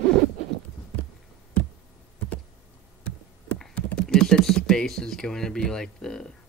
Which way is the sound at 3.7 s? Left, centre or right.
Centre.